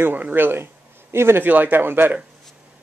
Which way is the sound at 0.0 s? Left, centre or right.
Right.